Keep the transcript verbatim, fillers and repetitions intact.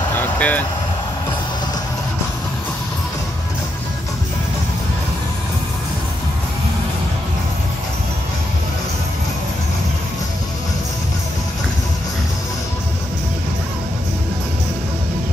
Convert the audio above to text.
Okay.